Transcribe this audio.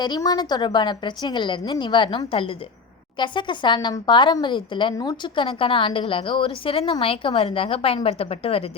செரிமான தொடர்பான பிரச்சனைகள்ல இருந்து நிவாரணம் தள்ளுது. கசகசா நம் பாரம்பரியத்தில் நூற்றுக்கணக்கான ஆண்டுகளாக ஒரு சிறந்த மயக்க மருந்தாக பயன்படுத்தப்பட்டு வருது.